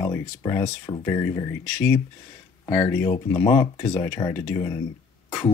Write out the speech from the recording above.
AliExpress for very, very cheap. I already opened them up because I tried to do a cool.